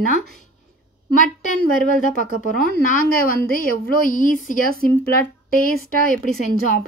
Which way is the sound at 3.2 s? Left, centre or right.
Left.